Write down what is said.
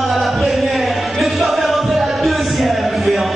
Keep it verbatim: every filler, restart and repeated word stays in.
À la première, mais tu dois faire entrer la deuxième. Fais.